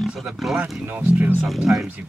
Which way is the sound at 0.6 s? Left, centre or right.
Right.